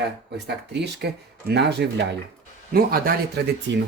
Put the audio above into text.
Ось так трішки наживляю. Ну, а далі традиційно.